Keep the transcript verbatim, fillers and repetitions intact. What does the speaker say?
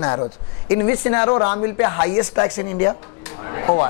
Scenarios. In which scenario Ram will pay highest tax in India? O R.